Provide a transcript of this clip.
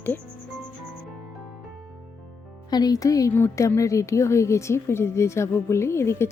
আর এই তো এই মুহূর্তে আমরা রেডিও হয়ে গেছি পুজো দিতে যাবো বলে। এদিকে।